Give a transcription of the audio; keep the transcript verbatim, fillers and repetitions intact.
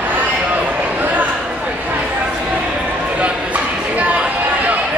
You got this, Gigi. Come on.